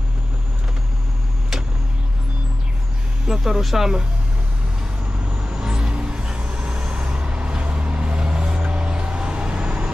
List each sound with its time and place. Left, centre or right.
3.3 s speech: centre
5.4 s vehicle: centre
7.2 s vehicle: right